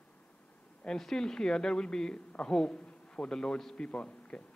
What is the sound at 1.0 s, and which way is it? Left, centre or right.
A man's voice, centre.